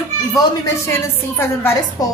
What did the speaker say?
E vou me mexendo assim, fazendo várias poses.